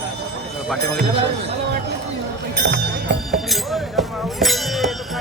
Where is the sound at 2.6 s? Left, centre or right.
Right.